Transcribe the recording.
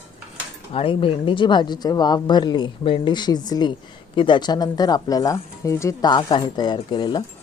आणि भेंडीची भाजीची वाफ भरली, भेंडी शिजली की त्याच्यानंतर आपल्याला हे जे ताक आहे तयार केलेलं.